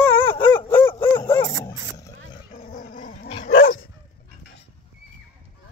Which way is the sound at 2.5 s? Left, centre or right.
Left.